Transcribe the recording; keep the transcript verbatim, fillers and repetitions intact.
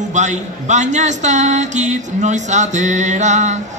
Bai, baina ez dakit noiz atera.